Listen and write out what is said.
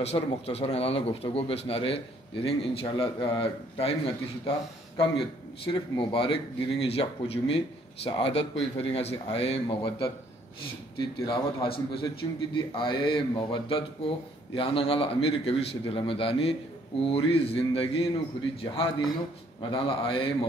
مختصر مختصر ن٘دانگ لا گفتگو بیاس نارے، دیرِنگ انشاءاللہ ٹائم ن٘تی شیتا کم یود، صرف مبارک دیرِنگ جق پو جمعی سعادت پو فری ن٘ا سی آیہ مودت دی تلاوت حاصل بیاسید، چونکہ دی آیہ مودت پو یانگ نہ ن٘ا لا امیر کبیر سید الہمدانی پوری زندگی نو کھوری جہادی نو ن٘دانگ لا آیہ۔